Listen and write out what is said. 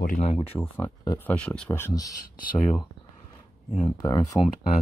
Body language or facial expressions, so you're better informed.